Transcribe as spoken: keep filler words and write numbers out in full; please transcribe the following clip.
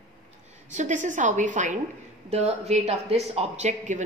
So this is how we find the weight of this object given.